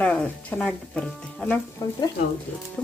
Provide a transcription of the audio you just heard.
ಚೆನ್ನಾಗಿ ಬರುತ್ತೆ ಅಲ್ಲ ಪವಿತ್ರ? ಹೌದು.